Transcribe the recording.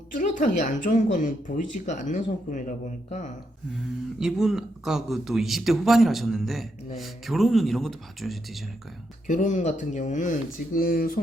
뚜렷하게 안 좋은 거는 보이지가 않는 손금이라 보니까. 이분 아까 그 또 20대 후반이라 하셨는데 네. 결혼은 이런 것도 봐줘야 되지 않을까요? 결혼 같은 경우는 지금.